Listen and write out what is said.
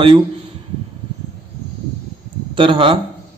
5. तर हा.